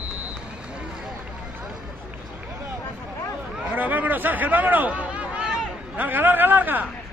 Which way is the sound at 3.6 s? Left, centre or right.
Right.